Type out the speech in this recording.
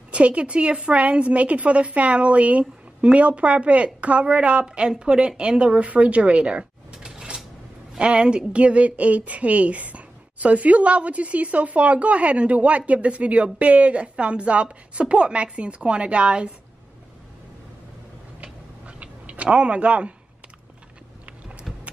Take it to your friends, make it for the family, meal prep it, cover it up, and put it in the refrigerator. And give it a taste. So if you love what you see so far, go ahead and do what? Give this video a big thumbs up. Support Maxine's Corner, guys. Oh my God.